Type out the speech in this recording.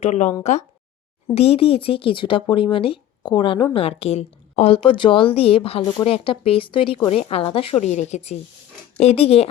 লঙ্কা দিয়ে দিয়েছি, কিছুটা পরিমাণে কোরানো নারকেল। অল্প জল দিয়ে ভালো করে একটা পেস্ট তৈরি করে আলাদা সরিয়ে রেখেছি। এদিকে।